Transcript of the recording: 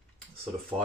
Sort of